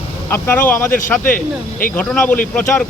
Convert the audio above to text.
আপনারাও আমাদের সাথে এই ঘটনাবলী প্রচার।